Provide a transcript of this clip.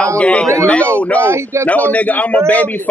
Gang. No, nigga, I'm a baby.